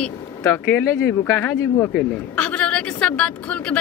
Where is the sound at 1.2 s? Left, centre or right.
Left.